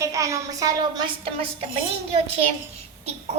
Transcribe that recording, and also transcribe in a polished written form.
બટેકાનો મસાલો મસ્ત મસ્ત બની ગયો છે, તીખો.